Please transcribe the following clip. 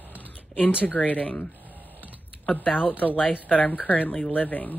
Integrating about the life that I'm currently living.